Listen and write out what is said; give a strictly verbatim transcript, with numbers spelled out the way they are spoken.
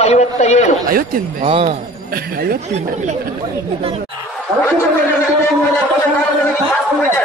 ಐವತ್ತ ಏಳು. ಐವತ್ತೇಳು. ಹಾ, ಐವತ್ತೇಳು.